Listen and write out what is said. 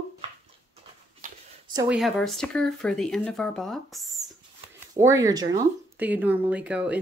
So we have our sticker for the end of our box or your journal that you normally go in.